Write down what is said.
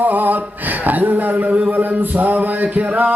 আল্লাহর নবী বলেন, সাহাবায়ে কেরাম।